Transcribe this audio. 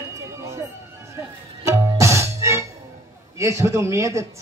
এ শুধু মেয়েদের।